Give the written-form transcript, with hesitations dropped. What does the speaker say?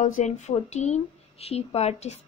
2014, she participated.